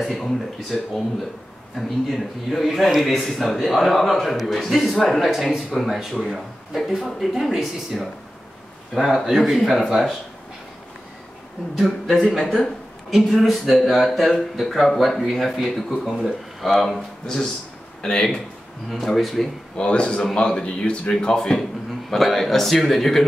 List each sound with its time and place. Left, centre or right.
0.0 s a man's voice: centre
11.8 s a man's voice: centre
12.5 s a sound: centre
13.2 s a man's voice: centre
18.0 s a man's voice: centre
18.9 s a man's voice: centre
19.8 s a man's voice: left; by 23.2 s centre